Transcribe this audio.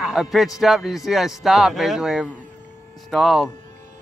I pitched up, and you see I stopped, basically. I stalled.